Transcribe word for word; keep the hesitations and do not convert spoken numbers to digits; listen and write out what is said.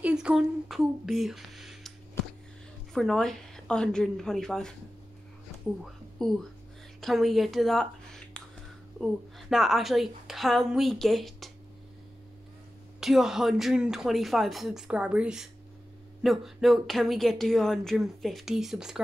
Is going to be, for now, a hundred and twenty-five. Ooh, ooh. Can we get to that? Ooh. Now, actually, can we get to a hundred and twenty-five subscribers? No, no, can we get to a hundred and fifty subscribers?